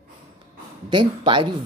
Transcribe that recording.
Then